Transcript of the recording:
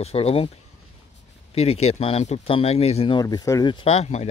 Lovunk. Pirikét már nem tudtam megnézni, Norbi fölült rá, majd.